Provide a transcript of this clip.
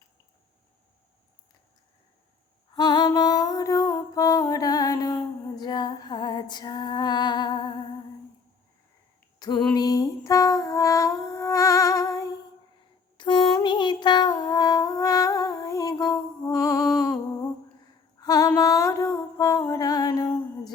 আমারও পরানো যাহা চাই তুমি তাই, তুমি তাই গো, আমারও পরানো।